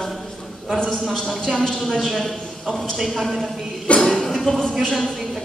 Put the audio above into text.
Bardzo smaczna. Chciałam jeszcze dodać, że oprócz tej karmy takiej typowo zwierzęcej, tak.